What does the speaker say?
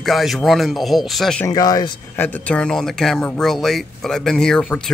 Guys running the whole session, guys. Had to turn on the camera real late, but I've been here for 2